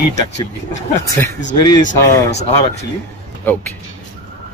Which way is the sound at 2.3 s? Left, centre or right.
Left.